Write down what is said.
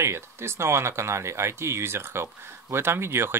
Привет, ты снова на канале IT User Help. В этом видео я хочу